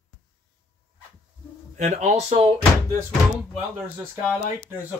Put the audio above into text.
And also in this room, well, there's a skylight, there's a